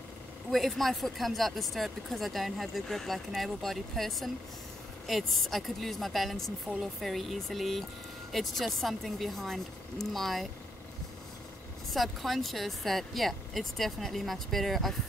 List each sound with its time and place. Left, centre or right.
0.5 s speech: centre
11.9 s speech: centre